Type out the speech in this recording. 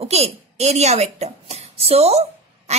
Okay, area vector. So